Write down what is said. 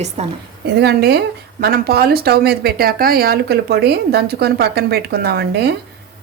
ఇస్తాను. ఎందుకండి మనం పాలు స్టవ్ మీద పెట్టాక యాలకుల పొడి దంచుకొని పక్కన పెట్టుకుందామండి.